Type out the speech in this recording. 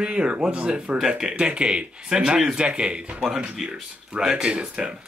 Or what is it for? Decade. Decade. Century is decade. 100 years. Right. Decade is 10.